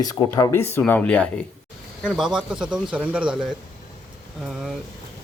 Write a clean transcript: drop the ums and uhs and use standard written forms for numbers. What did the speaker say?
कोठावडी सुनावली आहे. कारण बाबा आत्ता स्वतःहून सरेंडर झाले आहेत.